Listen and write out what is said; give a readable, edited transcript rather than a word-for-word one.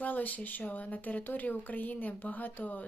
Склалося, що на території України багато.